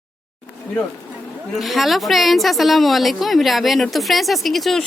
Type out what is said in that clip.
Hello friends, আসসালামু আলাইকুম। আমি রাবেয়া নূর। তো ফ্রেন্ডস, আজকে কিছু